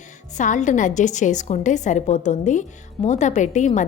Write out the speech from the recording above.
సాల్ట్ని అడ్జస్ట్ చేసుకుంటే సరిపోతుంది. మూత పెట్టి.